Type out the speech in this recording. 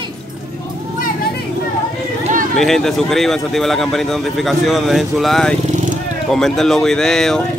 Mi gente, suscríbanse, activen la campanita de notificaciones, dejen su like, comenten los videos.